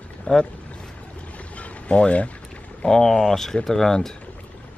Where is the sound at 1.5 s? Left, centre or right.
Left.